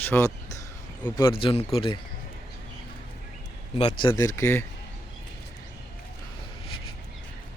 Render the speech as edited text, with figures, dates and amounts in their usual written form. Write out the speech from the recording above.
সৎ উপার্জন করে বাচ্চাদেরকে।